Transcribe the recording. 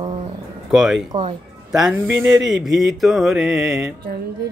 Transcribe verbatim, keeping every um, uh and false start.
কয়। কয়। তানবিনেরই ভিতরে।